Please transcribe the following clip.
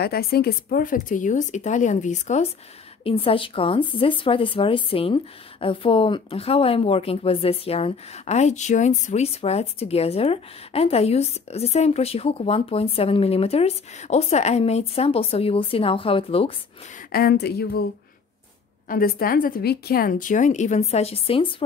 I think it's perfect to use Italian viscose in such cones. This thread is very thin. For how I am working with this yarn, I joined three threads together and I used the same crochet hook, 1.7 millimeters. Also, I made samples, so you will see now how it looks, and you will understand that we can join even such thin thread.